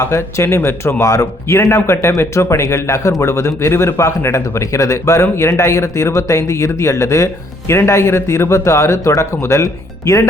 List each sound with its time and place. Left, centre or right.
0.0 s speech: left
7.7 s speech: left